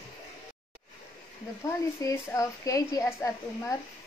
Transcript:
The policies of Kiai Haji As'ad Umar.